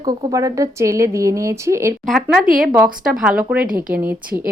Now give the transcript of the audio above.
Cocoa পাউডারটা চেলে দিয়ে নিয়েছি। এর ঢাকনা দিয়ে বক্সটা ভালো করে ঢেকে নিচ্ছি।